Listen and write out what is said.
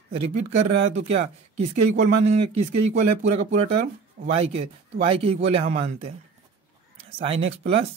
Repeat कर रहा है तो क्या किसके इक्वल मानेंगे, किसके इक्वल है पूरा का पूरा टर्म, वाई के, तो वाई के इक्वल यहाँ मानते हैं sine x plus.